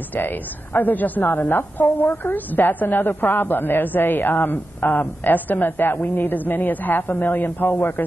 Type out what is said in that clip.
Days. Are there just not enough poll workers? That's another problem. There's a estimate that we need as many as 500,000 poll workers.